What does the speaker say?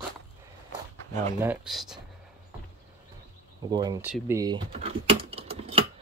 Now next, I'm going to be